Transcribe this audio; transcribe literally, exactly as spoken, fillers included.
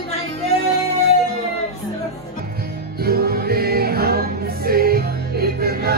तूने हमसे इतना।